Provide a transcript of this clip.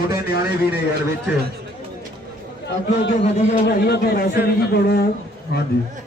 چھوٹے نیانے وی نیں یار وچ۔ اگے اگے ودھی جاؤ بھاجی، اگے رش نہیں جی پاؤنا۔ ہاں جی۔